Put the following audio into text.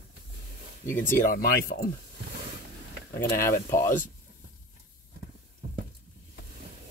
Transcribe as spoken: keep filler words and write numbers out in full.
You can see it on my phone. I'm gonna have it paused.